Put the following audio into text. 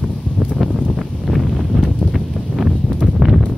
(no speech)